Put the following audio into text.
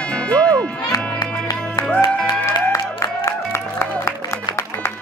Woo!